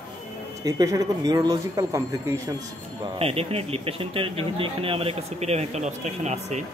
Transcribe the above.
এই পেশেন্টের কোনো নিউরোলজিক্যাল কমপ্লিকেশনস বা? হ্যাঁ, ডেফিনেটলি। পেশেন্টের যেহেতু এখানে আমাদের একটা superior vena cava obstruction আছে।